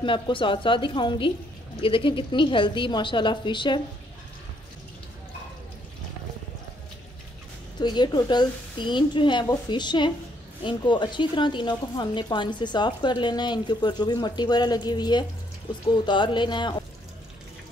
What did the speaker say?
मैं आपको साथ साथ दिखाऊंगी। ये देखें कितनी हेल्दी माशाल्लाह फ़िश है। तो ये टोटल 3 जो हैं वो फ़िश हैं। इनको अच्छी तरह तीनों को हमने पानी से साफ़ कर लेना है। इनके ऊपर जो भी मट्टी वगैरह लगी हुई है उसको उतार लेना है।